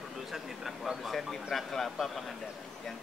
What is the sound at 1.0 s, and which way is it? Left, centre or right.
Speech, centre.